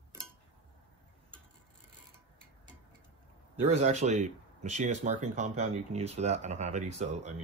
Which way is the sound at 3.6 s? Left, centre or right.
Centre.